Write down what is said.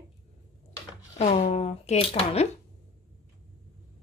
കേക്കാണ്.